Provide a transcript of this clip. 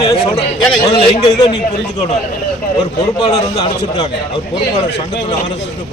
முதல்ல எங்க இதை நீங்க புரிஞ்சுக்கணும். ஒரு பொறுப்பாளர் வந்து அழைச்சிருக்காங்க. அவர் பொறுப்பாளர் சங்கத்தில் RSS.